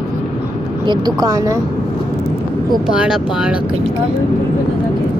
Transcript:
ये दुकान है, वो पहाड़ा पहाड़ा कहीं।